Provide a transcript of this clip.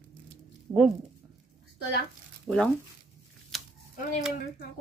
Good. Gusto lang. Kulang? Ano yung member?